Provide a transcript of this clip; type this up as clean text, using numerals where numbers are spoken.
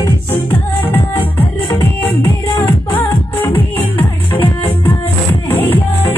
रिश्ता ना करते, मेरा बाप भी नाट्या था।